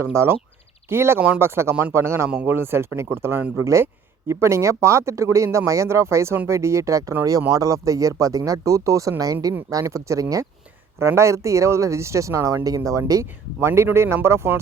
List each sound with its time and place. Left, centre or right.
0.0 s speech: right